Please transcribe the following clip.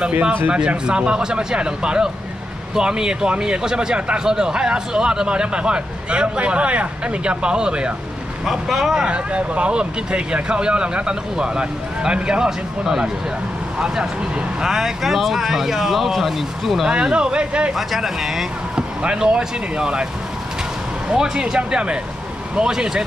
2包，来上3包，我啥物食200了？大面的大面的，我啥物食大颗的？还有吃蚵仔的吗？200块， 200块啊！那物件包好未啊？包啊！包好，毋紧提起来，靠腰人家等久啊！来，来物件好先分落来，谢谢啦。啊，这样是不是？来，捞惨，捞惨，你住哪里？我加两个。来，挪威青女哦，来，挪威青女啥点的？挪威青女谁？